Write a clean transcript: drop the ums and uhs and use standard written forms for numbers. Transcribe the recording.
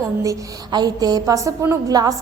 ఉంది. అయితే పసుపును గ్లాస్.